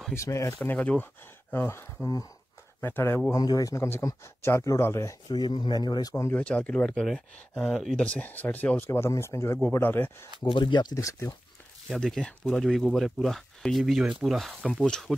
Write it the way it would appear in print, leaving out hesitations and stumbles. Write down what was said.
इसमें ऐड करने का जो मेथड है वो हम जो है इसमें कम से कम 4 किलो डाल रहे हैं। जो ये मैन्योर है इसको हम जो है 4 किलो ऐड कर रहे हैं इधर से साइड से। और उसके बाद हम इसमें जो है गोबर डाल रहे हैं। गोबर भी आप देख सकते हो, ये आप देखें पूरा जो ये गोबर है पूरा, ये भी जो है पूरा कंपोस्ट हो।